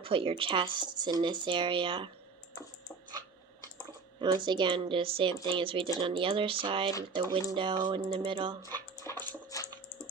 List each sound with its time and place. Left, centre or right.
0.0 s speech: right
4.2 s speech: centre
9.0 s dog: centre